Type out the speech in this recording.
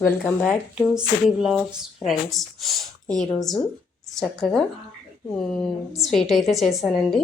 Welcome back to Siri vlogs. Friends, ఈరోజు చక్కగా sweet అయితే చేశానండి.